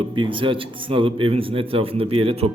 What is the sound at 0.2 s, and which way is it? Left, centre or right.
A man's voice, right.